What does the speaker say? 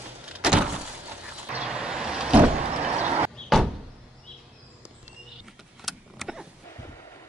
(no speech)